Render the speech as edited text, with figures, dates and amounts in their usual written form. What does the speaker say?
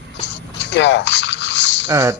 เออ